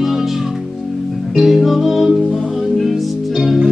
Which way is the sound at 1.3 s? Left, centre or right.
Centre.